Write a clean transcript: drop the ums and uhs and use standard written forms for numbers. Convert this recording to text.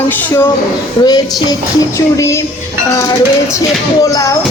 মাংস রয়েছে, খিচুড়ি রয়েছে, পোলাও।